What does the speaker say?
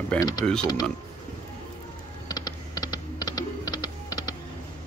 Bamboozlement.